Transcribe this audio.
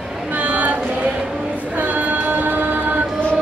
Madre, por favor.